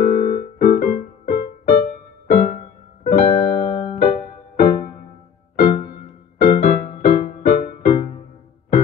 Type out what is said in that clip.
(no speech)